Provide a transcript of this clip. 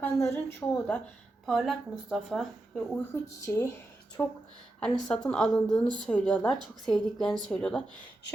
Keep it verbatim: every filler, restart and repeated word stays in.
Bakanların çoğu da Parlak Mustafa ve Uyku Çiçeği çok hani satın alındığını söylüyorlar. Çok sevdiklerini söylüyorlar.